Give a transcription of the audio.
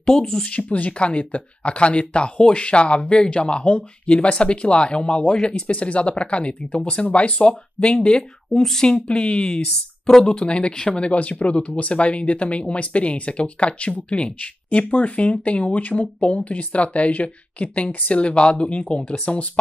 Todos os tipos de caneta, a caneta roxa, a verde, a marrom, e ele vai saber que lá é uma loja especializada para caneta. Então você não vai só vender um simples produto, né? Ainda que chama negócio de produto, você vai vender também uma experiência, que é o que cativa o cliente. E por fim, tem o último ponto de estratégia que tem que ser levado em conta, são os